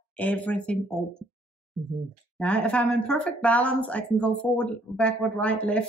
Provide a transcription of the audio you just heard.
everything open. Mm-hmm. Yeah, if I'm in perfect balance, I can go forward, backward, right, left.